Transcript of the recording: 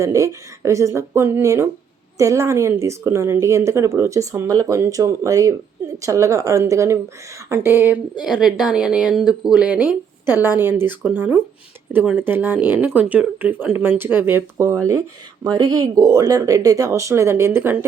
అండి. వేసేసిన కొన్ని నేను తెల్ల ఆనియన్ తీసుకున్నానండి. ఎందుకంటే ఇప్పుడు వచ్చే సమ్మర్లో కొంచెం మరి చల్లగా, అందుకని అంటే రెడ్ ఆనియన్ ఎందుకులే అని తెల్ల ఆనియన్ తీసుకున్నాను. ఇదిగోండి, తెల్ల ఆనియన్ని కొంచెం అంటే మంచిగా వేపుకోవాలి. మరి గోల్డెన్ రెడ్ అయితే అవసరం లేదండి, ఎందుకంటే.